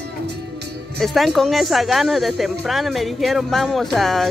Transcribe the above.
Están con esa ganas de temprano, me dijeron vamos a